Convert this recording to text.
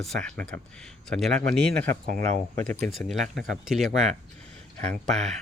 ศาสตร์นะครับ สัญลักษณ์วันนี้นะครับของเราก็จะเป็นสัญลักษณ์นะครับที่เรียกว่า หางปลา